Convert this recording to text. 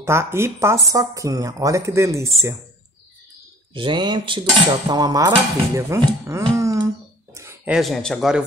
Tá? E paçoquinha. Olha que delícia. Gente do céu, tá uma maravilha, viu? É, gente, agora eu